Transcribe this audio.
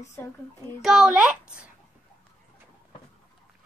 So confusing. Golett.